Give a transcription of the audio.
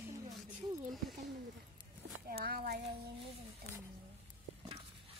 ఏం తింటాను?